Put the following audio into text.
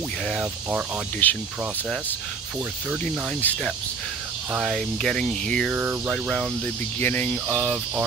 We have our audition process for 39 Steps. I'm getting here right around the beginning of our